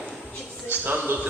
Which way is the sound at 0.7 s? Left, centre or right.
Right.